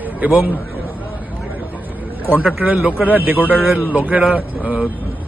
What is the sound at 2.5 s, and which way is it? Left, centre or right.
Speech, right.